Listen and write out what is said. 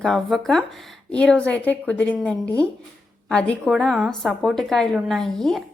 అవ్వక ఈరోజైతే కుదిరిందండి. అది కూడా సపోటకాయలు ఉన్నాయి.